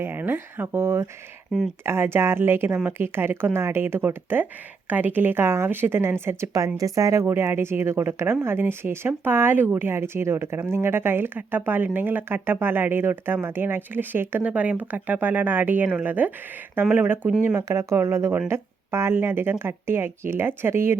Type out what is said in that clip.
അപ്പോൾ ആ ജാറിലേക്ക് നമുക്ക് ഈ കരിക്കൊന്ന് ആഡ് ചെയ്ത് കൊടുത്ത് കരിക്കിലേക്ക് ആവശ്യത്തിനനുസരിച്ച് പഞ്ചസാര കൂടി ആഡ് ചെയ്ത് കൊടുക്കണം. അതിനുശേഷം പാല് കൂടി ആഡ് ചെയ്ത് കൊടുക്കണം. നിങ്ങളുടെ കയ്യിൽ കട്ടപ്പാലുണ്ടെങ്കിൽ ആ കട്ടപ്പാൽ ആഡ് ചെയ്ത് കൊടുത്താൽ മതി. ആക്ച്വലി ഷേക്ക് എന്ന് പറയുമ്പോൾ കട്ടപ്പാലാണ് ആഡ് ചെയ്യാനുള്ളത്. നമ്മളിവിടെ കുഞ്ഞു മക്കളൊക്കെ ഉള്ളത് കൊണ്ട് പാലിനെ അധികം കട്ടിയാക്കിയില്ല, ചെറിയൊരു.